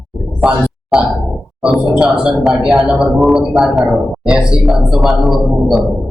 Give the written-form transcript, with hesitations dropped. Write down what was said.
512, 366 ભાગ્યા આના વર્ગમૂળમાંથી બહાર કાઢો. 80 512નું વર્ગમૂળ કરો.